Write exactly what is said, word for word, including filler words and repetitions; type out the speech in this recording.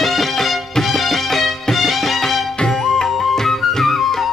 (no speech)